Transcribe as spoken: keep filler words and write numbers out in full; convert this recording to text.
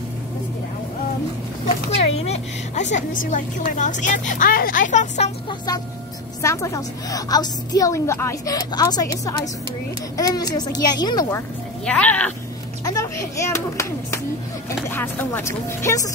Let's get out. Um, that's clear, ain't it? I said Mister Like Killer Dogs, and I I found sounds sounds sounds like I was I was stealing the ice. I was like, is the ice free? And then Mister was like, yeah, even the worker said, yeah. And then and we're gonna see if it has a Lunchable. Here's.